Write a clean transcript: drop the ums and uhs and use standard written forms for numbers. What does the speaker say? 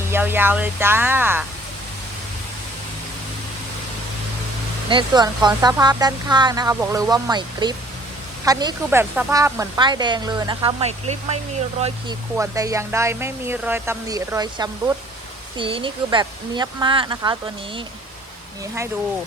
ยาวๆเลยจ้า ในส่วนของสภาพด้านข้างนะคะ บอกเลยว่าใหม่กริบ คันนี้คือแบบสภาพเหมือนป้ายแดงเลยนะคะ ใหม่กริบไม่มีรอยขีดข่วนแต่อย่างใดไม่มีรอยตำหนิรอยชำรุด สีนี่คือแบบเนี้ยบมากนะคะ ตัวนี้ นี่ให้ดู